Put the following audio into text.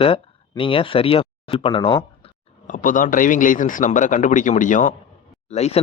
நீங்கள் சரியாக ஃபில் பண்ணணும். அப்போ தான் டிரைவிங் லைசன்ஸ் நம்பரை கண்டுபிடிக்க முடியும். லைசன்ஸ்.